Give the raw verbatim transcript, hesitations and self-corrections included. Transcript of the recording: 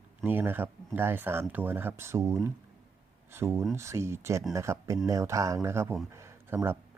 นี่นะครับได้ สาม ตัวนะครับ ศูนย์ ศูนย์ สี่ เจ็ด นะครับ เป็นแนวทางนะครับผมสำหรับ